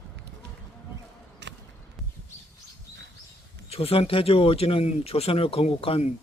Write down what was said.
조선 태조 어진은 조선을 건국한